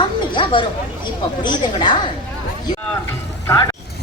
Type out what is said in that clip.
கம்மியா வரும். இப்ப புரியுதுங்களா?